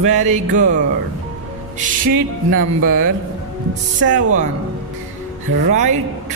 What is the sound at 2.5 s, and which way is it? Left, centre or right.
Speech, right.